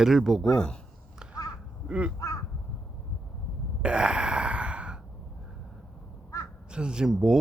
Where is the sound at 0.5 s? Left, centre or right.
Centre.